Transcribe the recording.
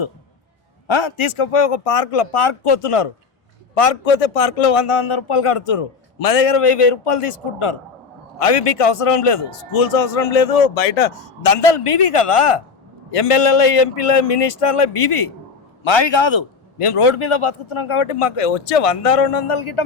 తీసుకుపోయి ఒక పార్క్ పోతున్నారు. పార్క్ పోతే పార్క్లో 100 100 రూపాయలు కడుతున్నారు. మా దగ్గర 1000 1000 రూపాయలు తీసుకుంటున్నారు. అవి మీకు అవసరం లేదు, స్కూల్స్ అవసరం లేదు, బయట దందాలు మీవి కదా, ఎమ్మెల్యేల, ఎంపీల, మినిస్టర్ల మీవి, మావి కాదు. మేము రోడ్డు మీద బతుకుతున్నాం కాబట్టి మాకు వచ్చే 100 200 గిట్ట.